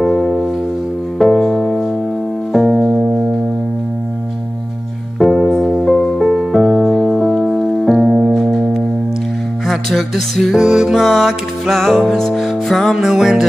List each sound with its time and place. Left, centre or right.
0.0 s music: centre
3.0 s music: centre
5.2 s piano: centre
5.9 s music: centre
9.8 s music: centre
12.9 s music: centre